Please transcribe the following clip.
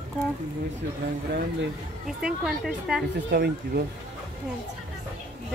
Este es tan grande. ¿Este en cuánto está? Este está 22. Vean, chicos.